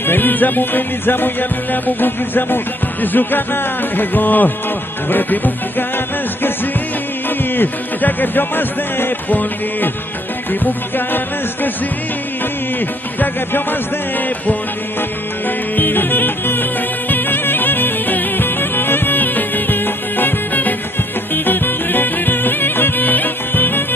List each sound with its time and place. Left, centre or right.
0.0 s music: left
7.2 s music: left
13.2 s music: left
15.7 s music: left